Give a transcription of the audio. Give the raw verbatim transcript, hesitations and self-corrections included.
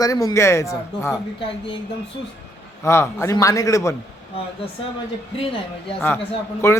आणि मुंग्या यायचा. हा, डोकं बिकं अगदी एकदम सुस्त. हा, आणि मानेकडे पण. हा, जसं म्हणजे फ्री नाही, म्हणजे हा असं कसं आपण कोणी.